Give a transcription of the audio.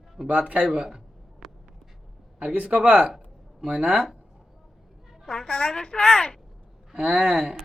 ভাত খাইবা? আর কিছু কবা ময়না? হ্যাঁ।